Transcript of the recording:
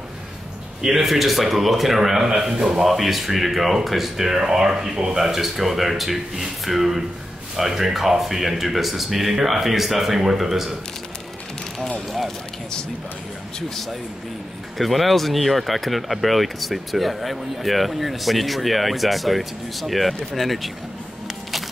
Even if you're just like looking around, I think the lobby is free to go because there are people that just go there to eat food, drink coffee, and do business meeting. I think it's definitely worth a visit. I don't know why, but I can't sleep out here. I'm too excited to be, man. Because when I was in New York, I barely could sleep too. Yeah, right? When you're in a city where you're always excited to do something. Yeah. Different energy, man.